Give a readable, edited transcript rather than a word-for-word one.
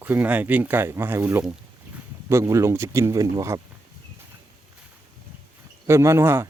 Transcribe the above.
เครื่องในปิ้งไก่มาให้บุญหลง เบิ่งบุญหลงจะกินเป็นบ่ครับ เอิ้นมาหนูหา